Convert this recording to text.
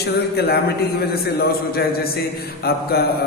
natural calamity की वजह से लॉस हो जाए, जैसे आपका